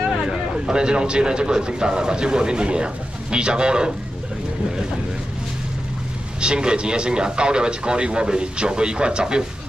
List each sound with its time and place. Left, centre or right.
0.3 s a man's voice: centre
6.4 s a man's voice: right